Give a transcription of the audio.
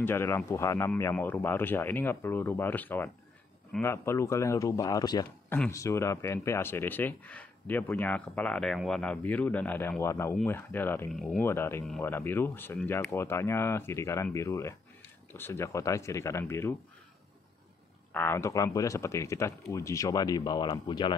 Cari lampu H6 yang mau rubah arus ya. Ini nggak perlu rubah arus kawan, nggak perlu kalian rubah arus ya. Sudah PNP ACDC. Dia punya kepala ada yang warna biru dan ada yang warna ungu ya. Dia ada ring ungu, ada ring warna biru. Senja kotanya kiri kanan biru ya. Untuk senja kotanya kiri kanan biru. Nah, untuk lampunya seperti ini. Kita uji coba di bawah lampu jalan.